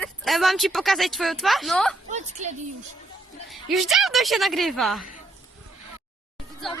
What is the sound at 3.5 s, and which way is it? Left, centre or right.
Speech, centre.